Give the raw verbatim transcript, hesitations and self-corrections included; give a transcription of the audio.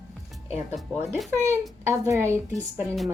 Eto po, different uh, varieties pa rin naman.